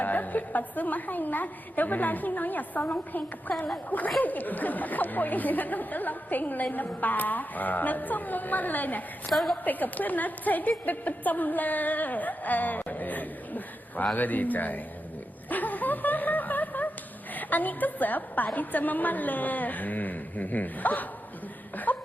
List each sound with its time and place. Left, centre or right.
0.0 s speech: left
9.3 s a woman's voice: centre
9.6 s speech: left
15.4 s a sound: left
17.3 s speech: left
21.9 s chuckle: left